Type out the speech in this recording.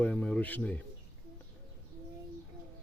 Ручний.